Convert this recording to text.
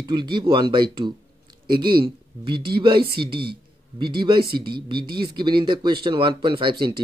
It will give 1 by 2. Again, BD by CD, BD by CD, BD is given in the question 1.5 cm.